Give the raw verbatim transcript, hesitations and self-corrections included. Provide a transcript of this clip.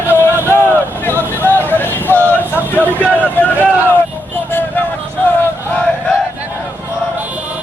ছাত্রলীগের।